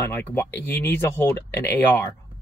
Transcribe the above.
Like, he needs to hold an AR.